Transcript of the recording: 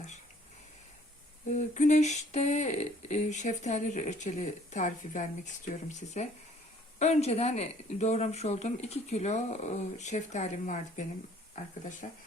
Güneşte şeftali reçeli tarifi vermek istiyorum size. Önceden doğramış olduğum 2 kilo şeftalim vardı benim arkadaşlar.